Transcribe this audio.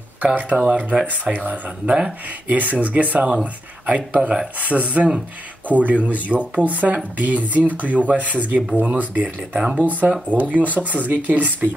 Карталарды сайлаганда эсинъизге салынъыз. Айтпага, сиздинъ коьлигинъиз йок болса, бензин куювга сизге бонус берилетаган болса, ол йосык сизге келиспейди.